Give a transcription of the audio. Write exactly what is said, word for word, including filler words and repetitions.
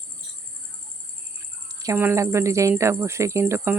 কেমন লাগলো ডিজাইনটা অবশ্যই কিন্তু কমেন্ট।